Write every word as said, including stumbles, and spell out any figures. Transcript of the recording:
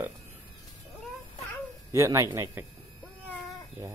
Ya, naik, naik, naik. Ya.